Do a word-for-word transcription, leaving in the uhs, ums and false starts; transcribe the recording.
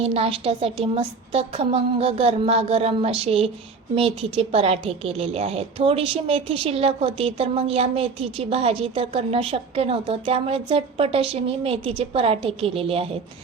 नाश्त्यासाठी मस्त खमंग गरमागरम असे मेथीचे पराठे केलेले आहेत. थोडीशी मेथी शिल्लक होती, तर मग या मेथीची भाजी तर करणं शक्य नव्हतं, त्यामुळे झटपट असे मी मेथीचे पराठे केलेले आहेत.